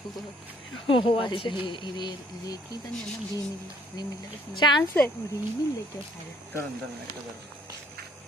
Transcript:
ও আচ্ছা। কি জানি নাম, রিমিল। চা আনছে? রিমিল লেগে। ধরেন ধরেন, একটা ধরেন।